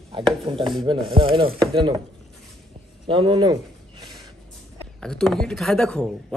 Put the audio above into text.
আগে ফোনটা নিবে না, না নাও, এটা নাও, নাও নাও নাও। আগে তুমি কি একটু খাই দেখো।